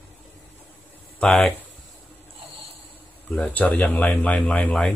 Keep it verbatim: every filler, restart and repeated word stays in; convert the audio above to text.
Teks, belajar yang lain-lain lain-lain.